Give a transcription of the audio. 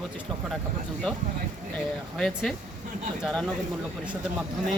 25 লক্ষ টাকা পর্যন্ত হয়েছে। তো যারা নগদ মূল্য পরিশোধের মাধ্যমে।